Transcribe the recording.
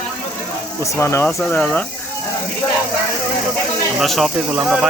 উসমানেও আছে দাদা। আমরা সব এগুলো আমরা।